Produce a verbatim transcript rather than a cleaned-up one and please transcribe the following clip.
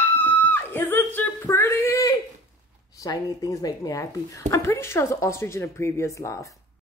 Isn't she pretty? Shiny things make me happy. I'm pretty sure I was an ostrich in a previous life.